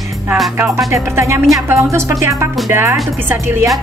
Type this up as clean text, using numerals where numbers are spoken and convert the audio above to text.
Nah, kalau pada bertanya minyak bawang itu seperti apa Bunda, itu bisa dilihat.